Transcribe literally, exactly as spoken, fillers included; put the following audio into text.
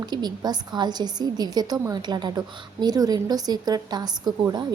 Big boss call చేసి దివ్యతో మాట్లాడాడు. మీరు రెండో సీక్రెట్ టాస్క్ కూడా.